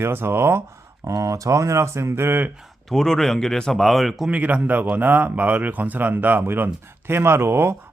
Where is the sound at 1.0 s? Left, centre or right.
Right.